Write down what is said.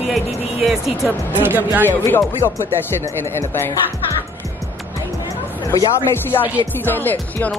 BADDESTW. Yeah, we go put that shit in the thing. But y'all make sure y'all get TJ lit. She on the